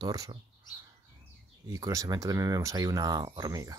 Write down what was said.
Torso. Y curiosamente también vemos ahí una hormiga.